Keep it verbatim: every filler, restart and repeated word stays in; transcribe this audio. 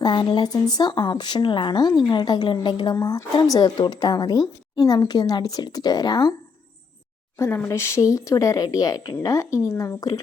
Vanilla essence ഓപ്ഷണലാണ്, നിങ്ങളുടെ കയ്യിലുണ്ടെങ്കിൽ മാത്രം ചേർത്ത് കൊടുത്താൽ മതി. ഇനി നമുക്കിതൊന്ന് അടിച്ചെടുത്തിട്ട് വരാം. അപ്പോൾ നമ്മുടെ ഷേക്ക് ഇവിടെ റെഡി ആയിട്ടുണ്ട്. ഇനി നമുക്കൊരു